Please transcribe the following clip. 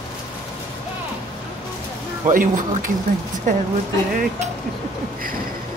Why are you walking like that? What the heck?